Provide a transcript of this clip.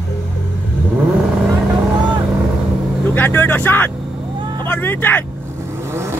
You can do it, Oshan! Come on, Vtech!